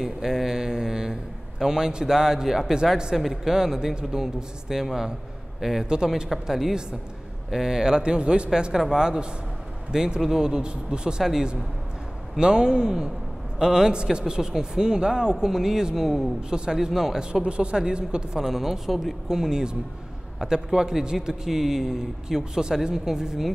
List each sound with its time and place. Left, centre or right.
0.0 s a sound: centre
1.6 s speech: centre
17.3 s speech: right